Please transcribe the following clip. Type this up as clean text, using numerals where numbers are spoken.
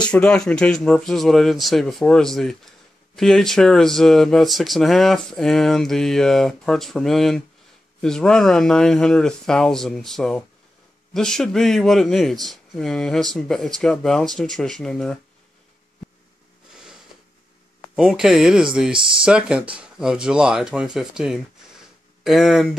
Just for documentation purposes, what I didn't say before is the pH here is about 6.5, and the parts per million is right around 900, 1,000. So this should be what it needs. And it has some. It's got balanced nutrition in there. Okay, it is the 2nd of July, 2015, and